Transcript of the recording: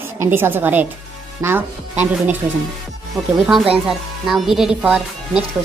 And this also correct. Now time to do next question. Okay, we found the answer. Now be ready for next question.